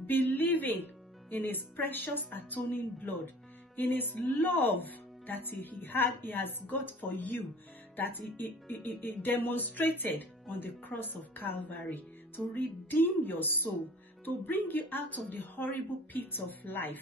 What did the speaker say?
Believing in his precious atoning blood, in his love that he has got for you, that he demonstrated on the cross of Calvary to redeem your soul, to bring you out of the horrible pits of life.